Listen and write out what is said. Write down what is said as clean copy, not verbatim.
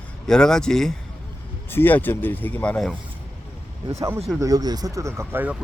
여러 가지 주의할 점들이 되게 많아요. 사무실도 여기 서초동 가까이 갖고.